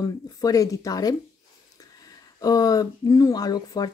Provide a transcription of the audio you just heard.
Fără editare. Nu aloc foarte